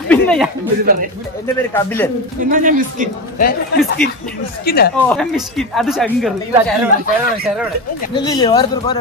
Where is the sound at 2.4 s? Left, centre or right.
Right.